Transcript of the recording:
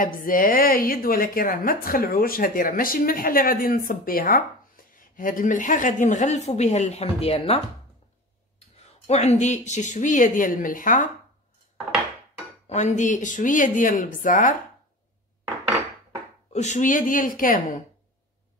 بزايد، ولكن راه ما تخلعوش، هذه راه ماشي الملحة اللي غادي نصبيها، هاد الملحة غادي نغلفوا بها اللحم ديالنا. وعندي شي شوية ديال الملحة، وعندي شوية ديال البزار، وشوية ديال الكمون.